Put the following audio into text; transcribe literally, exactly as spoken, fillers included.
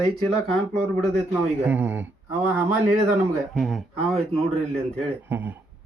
ಐದು ಚೀಲ ಕಾರ್ನ್ಫ್ಲೋರ್ ಬಿಡೋದೈತಿ ನಾವ್ ಈಗ. ಹ್ಞೂ ಅವ ಹಮಾಲ್ ಹೇಳಿದ ನಮ್ಗೆ, ಹ್ಞೂ ಹಾವ್ ಐತ್ ನೋಡ್ರಿ ಇಲ್ಲಿ ಅಂತ ಹೇಳಿ. ಹ್ಞೂ.